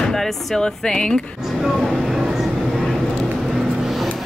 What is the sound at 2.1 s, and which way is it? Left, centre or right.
Train, centre.